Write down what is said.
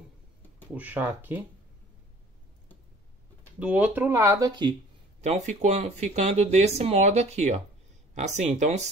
Puxar aqui. Do outro lado aqui. Então, ficando desse modo aqui, ó. Assim, então.